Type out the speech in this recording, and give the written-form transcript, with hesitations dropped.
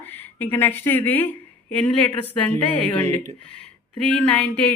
ఇంకా నెక్స్ట్ ఇది ఎన్ని లీటర్స్ అంటే ఇదిగోండి 398.